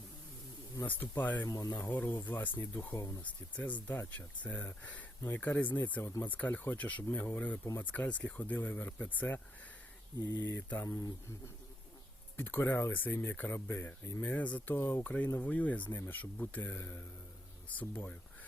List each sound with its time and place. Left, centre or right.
0.9 s speech: left
1.5 s speech: left
1.7 s speech: left
2.9 s speech: left
3.2 s speech: left
10.2 s speech: left
12.4 s speech: left
14.8 s speech: left
15.0 s speech: left